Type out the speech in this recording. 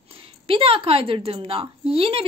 Bir daha kaydırdığımda yine bir